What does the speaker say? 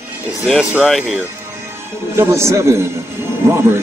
Is this right here. Number 7, Robert.